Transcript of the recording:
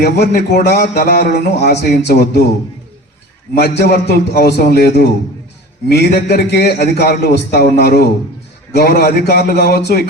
ఎవరిని కూడా దళారులను ఆశ్రయించవద్దు, మధ్యవర్తులు అవసరం లేదు. మీ దగ్గరికే అధికారులు వస్తూ ఉన్నారు. గౌరవ అధికారులు కావచ్చు.